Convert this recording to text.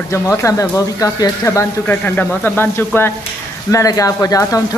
जो मौसम है वो भी काफ़ी अच्छा बन चुका है, ठंडा मौसम बन चुका है। मैंने कहा आपको जाता हूँ।